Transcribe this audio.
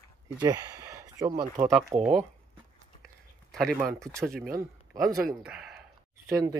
이제 좀만 더 닦고 다리만 붙여주면 완성입니다. 샌드.